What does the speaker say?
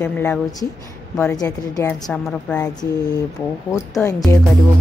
ଲାଗୁଛି। ବରଯାତ୍ରୀ ଡ୍ୟାନ୍ସ ଆମର ପୁରା ଆଜି ବହୁତ ଏନ୍ଜୟ କରିବୁ।